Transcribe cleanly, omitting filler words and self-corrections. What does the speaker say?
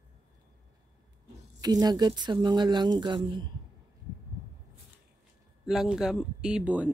Kinagat sa mga langgam. Langgam ibon.